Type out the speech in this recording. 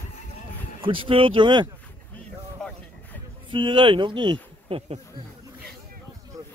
Goed gespeeld, jongen. 4-1, of niet?